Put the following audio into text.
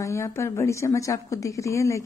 यहाँ पर बड़ी चम्मच आपको दिख रही है, लेकिन।